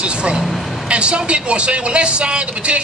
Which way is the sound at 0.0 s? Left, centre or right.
Right.